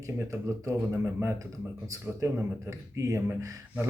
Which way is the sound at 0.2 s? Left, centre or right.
Right.